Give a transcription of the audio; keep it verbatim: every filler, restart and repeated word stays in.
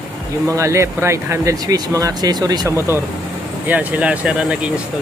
Yung mga left, right handle switch, mga accessories sa motor. Ayan, sila sir ang nag-install.